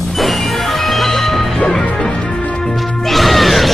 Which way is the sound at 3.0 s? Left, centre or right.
Centre.